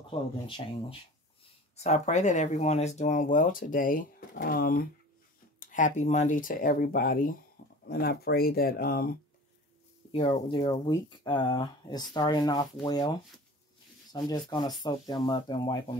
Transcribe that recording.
Clothing change. So I pray that everyone is doing well today. Happy Monday to everybody. And I pray that your week is starting off well. So I'm just going to soak them up and wipe them.